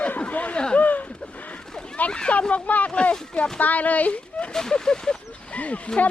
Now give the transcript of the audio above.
แอคชั่นมาก ๆ เลย เกือบตายเลย